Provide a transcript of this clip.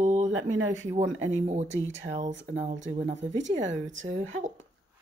Let me know if you want any more details and I'll do another video to help.